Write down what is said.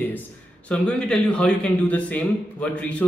So I'm going to tell you how you can do the same, what resources.